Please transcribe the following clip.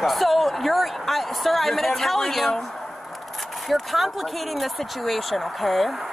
So sir, I'm going to tell you, you're complicating the situation, okay?